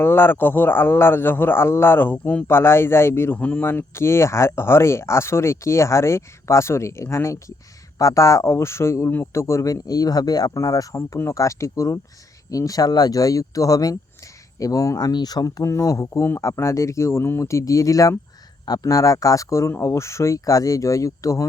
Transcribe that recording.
আল্লাহর কহর, আল্লাহর জহর, আল্লাহর হুকুম পালাই যায় বীর হনুমান, কে হরে আসরে কে হারে পাসরে। এখানে পাতা অবশ্যই উন্মুক্ত করবেন। এইভাবে আপনারা সম্পূর্ণ কাজটি করুন, ইনশাল্লাহ জয়যুক্ত হবেন। এবং আমি সম্পূর্ণ হুকুম আপনাদেরকে অনুমতি দিয়ে দিলাম, আপনারা কাজ করুন, অবশ্যই কাজে জয়যুক্ত হন।